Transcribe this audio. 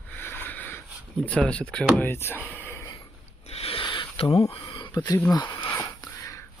І ця ось відкривається. Тому потрібно.